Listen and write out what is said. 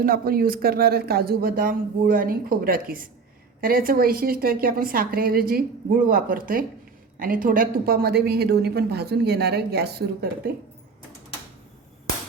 आपण यूज करणार आहे काजू, बदाम, गूळ आणि खोबरा किस. तर याचं वैशिष्ट्य आहे की आपण साखरेऐवजी गूळ वापरतो आहे आणि थोड्या तुपामध्ये मी हे दोन्ही पण भाजून घेणार आहे. गॅस सुरू करते.